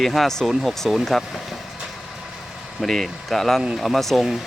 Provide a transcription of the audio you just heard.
5060 ครับ มื้อนี้กำลังเอามาส่ง